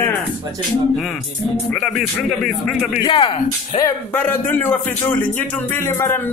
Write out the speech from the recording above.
Let the beat, bring the beat, bring the beat. Yeah, hey baradhuli wa fidhuli nyitu mbili mara.